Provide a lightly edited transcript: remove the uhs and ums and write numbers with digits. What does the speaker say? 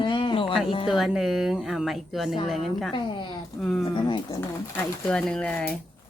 หนู เอาอีกตัวหนึ่งมาอีกตัวหนึ่งเลยงั้นก็ แปด อืม แล้วก็มาอีกตัวหนึ่ง อีกตัวหนึ่งเลย